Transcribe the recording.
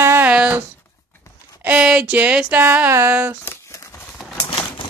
Styles. AJ Styles.